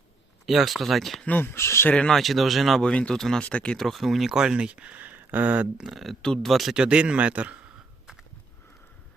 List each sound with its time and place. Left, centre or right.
0.4 s speech: centre
1.4 s speech: left
2.0 s speech: centre
2.8 s speech: centre
3.2 s speech: centre
3.4 s speech: left
3.8 s speech: centre
4.3 s speech: centre; by 5.6 s right
5.7 s speech: centre
6.2 s speech: centre
6.5 s speech: centre
6.7 s a man's voice: right